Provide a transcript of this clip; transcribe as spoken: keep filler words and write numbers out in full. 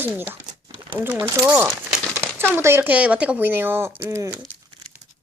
입니다. 엄청 많죠? 처음부터 이렇게 마테가 보이네요. 음.